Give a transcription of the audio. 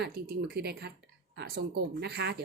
จริงๆ มันคือไดคัตทรงกลมนะคะเดี๋ยว